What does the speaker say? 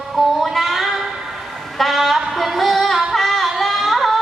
กูนะ กลับขึ้นเมื่อพาลา